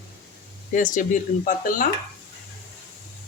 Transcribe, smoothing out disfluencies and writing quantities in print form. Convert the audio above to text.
Taste எப்படி இருக்குன்னு பார்த்துடலாம்.